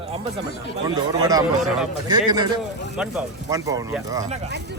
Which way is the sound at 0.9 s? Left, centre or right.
Centre.